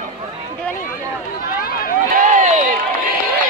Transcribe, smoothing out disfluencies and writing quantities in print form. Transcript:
छूटेगा नहीं।